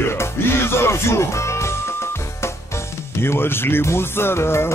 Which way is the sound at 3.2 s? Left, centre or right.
Left.